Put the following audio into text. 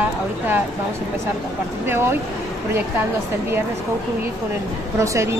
Ahorita vamos a empezar a partir de hoy, proyectando hasta el viernes concluir con el procedimiento.